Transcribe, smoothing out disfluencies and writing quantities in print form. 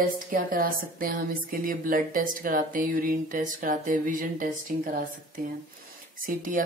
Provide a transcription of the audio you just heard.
Test क्या करा सकते हैं हम इसके लिए? ब्लड टेस्ट कराते हैं, यूरिन टेस्ट कराते हैं, विजन टेस्टिंग करा सकते हैं, सीटी।